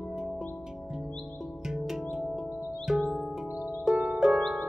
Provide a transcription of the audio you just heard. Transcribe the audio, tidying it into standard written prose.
(no speech)